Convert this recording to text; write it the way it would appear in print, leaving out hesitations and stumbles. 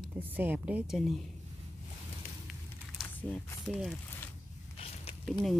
แต่แซ่บเด้อจ้ะนี่ แซ่บแซ่บ เป็นหนึ่ง